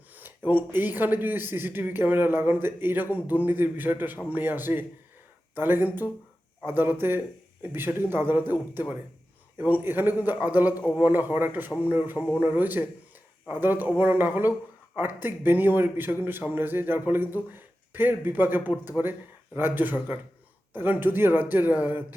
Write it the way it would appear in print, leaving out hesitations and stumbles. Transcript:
এবং এইখানে যদি সিসিটিভি ক্যামেরা লাগানোতে এইরকম দুর্নীতির বিষয়টা সামনে আসে, তাহলে কিন্তু আদালতে বিষয়টি কিন্তু আদালতে উঠতে পারে এবং এখানে কিন্তু আদালত অবমাননা হওয়ার একটা সম্ভাবনা রয়েছে। আদালত অবমাননা না হলেও আর্থিক বেনিয়মের বিষয় কিন্তু সামনে আসে, যার ফলে কিন্তু ফের বিপাকে পড়তে পারে রাজ্য সরকার। তার কারণ যদিও রাজ্যের।